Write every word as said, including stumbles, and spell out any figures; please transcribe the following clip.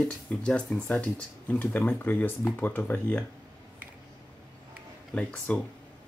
You just insert it into the micro U S B port over here, like so.